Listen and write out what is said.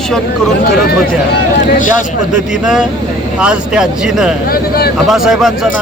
करून करत होत्या, त्याच पद्धतीनं आज त्या आजीनं आबासाहेबांचा.